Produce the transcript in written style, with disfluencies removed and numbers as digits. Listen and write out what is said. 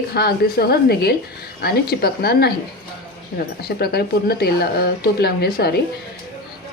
हा अगदी सहज निघेल आणि चिपकणार नाही. बघा, अशा प्रकारे पूर्ण तेल तूप लावून घे, सॉरी.